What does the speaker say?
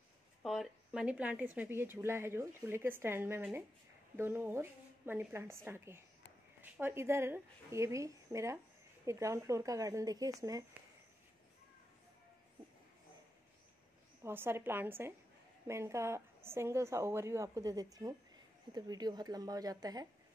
और money plant इसमें भी ये झूला है, जो झूले के स्टैंड में मैंने दोनों ओर मनी प्लांट्स टाँके हैं। और इधर ये भी मेरा ये ग्राउंड फ्लोर का गार्डन देखिए, इसमें बहुत सारे प्लांट्स हैं। मैं इनका सिंगल सा ओवरव्यू आपको दे देती हूँ, तो वीडियो बहुत लंबा हो जाता है।